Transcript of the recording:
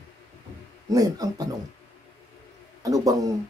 Ngayon, ang tanong, ano bang